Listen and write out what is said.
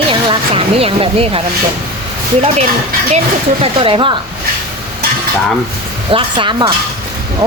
อย่างหลักสามนี่อย่างแบบนี้ค่ะท่านผู้ชมคือเราเด่นเด่นสุดๆไปตัวไหนพ่อ สาม หลักสามบ่ โอ